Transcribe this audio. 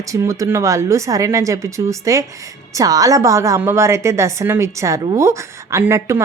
చిమ్ముతున్న వాళ్ళు. సరేనని చెప్పి చూస్తే చాలా బాగా అమ్మవారు అయితే దర్శనం ఇచ్చారు అన్నట్టు.